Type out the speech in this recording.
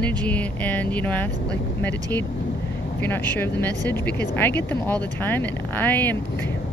Energy and, you know, ask, like, meditate if you're not sure of the message, because I get them all the time, and I am